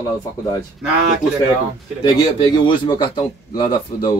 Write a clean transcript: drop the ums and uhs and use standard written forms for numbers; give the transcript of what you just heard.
Na faculdade. Ah, que legal, técnico. Que legal. Peguei hoje meu cartão lá.